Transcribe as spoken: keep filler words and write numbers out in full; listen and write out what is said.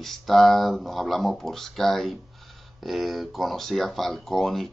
Amistad, nos hablamos por Skype, eh, conocí a Falconi.